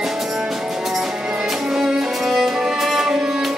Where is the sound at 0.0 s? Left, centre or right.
Centre.